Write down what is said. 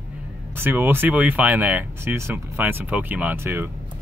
We'll see what we find there. Find some Pokemon too.